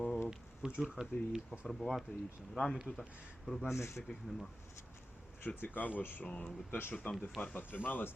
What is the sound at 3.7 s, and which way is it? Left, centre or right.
Speech, left.